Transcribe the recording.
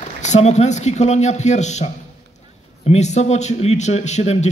Samoklęski Kolonia Pierwsza. Miejscowość liczy 70.